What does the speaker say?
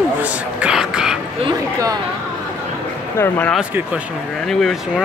Caca. Oh my god. Never mind, I'll ask you a question later. Anyways, we're